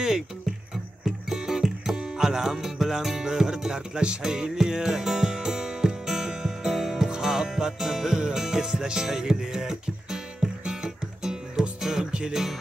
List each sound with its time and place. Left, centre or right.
1.0 s music: centre